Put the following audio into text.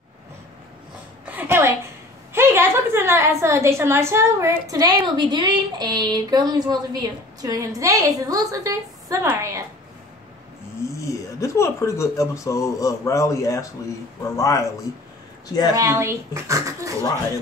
Anyway, hey guys, welcome to another episode of Deshaun Show, where today we'll be doing a Girl Meets World review. Joining him today is his little sister, Samaria. Yeah, this was a pretty good episode of Riley. She actually Riley.